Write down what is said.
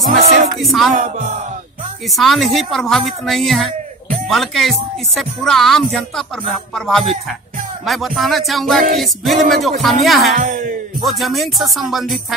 इसमें सिर्फ किसान ही प्रभावित नहीं है, बल्कि इससे पूरा आम जनता प्रभावित है। मैं बताना चाहूंगा कि इस बिल में जो खामियां हैं वो जमीन से संबंधित है।